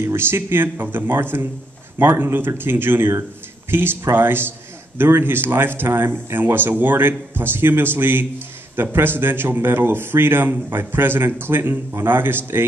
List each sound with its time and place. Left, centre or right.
0.0 s a man's voice: right